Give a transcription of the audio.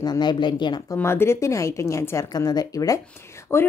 നന്നായി ബ്ലെൻഡ് ചെയ്യണം. അപ്പോൾ മധുരത്തിനായിട്ട് ഞാൻ ചേർക്കുന്നത് ഇവിടെ ഒരു